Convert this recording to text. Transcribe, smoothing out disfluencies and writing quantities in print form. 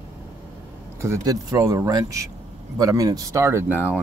Because it did throw the wrench, but I mean, it started now.